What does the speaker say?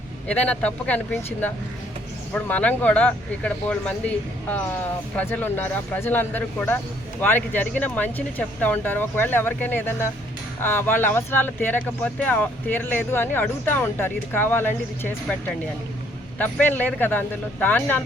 ఏదైనా తప్పు కనిపించిందా? ఇప్పుడు మనం కూడా ఇక్కడ బోల్డు మంది ప్రజలు ఉన్నారు. ఆ ప్రజలందరూ కూడా వారికి జరిగిన మంచిని చెప్తూ ఉంటారు. ఒకవేళ ఎవరికైనా ఏదైనా వాళ్ళ అవసరాలు తీరకపోతే తీరలేదు అని అడుగుతూ ఉంటారు, ఇది కావాలండి, ఇది చేసి పెట్టండి అని. తప్పేం లేదు కదా అందులో. దాన్ని.